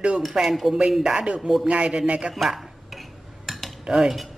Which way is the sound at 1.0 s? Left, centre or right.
Right.